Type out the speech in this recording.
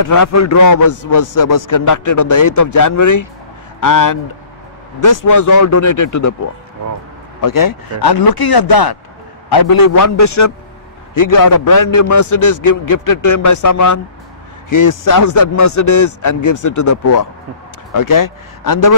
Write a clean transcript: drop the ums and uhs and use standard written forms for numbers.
Raffle draw was conducted on the 8th of January, and this was all donated to the poor. Wow. Okay? And looking at that, I believe one bishop, he got a brand new Mercedes gifted to him by someone. He sells that Mercedes and gives it to the poor. Okay? And there